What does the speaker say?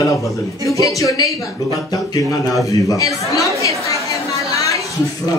Tala voisin. Look at your neighbor. Loba tant que nga na vivant. As long as I am alive, Souffrance.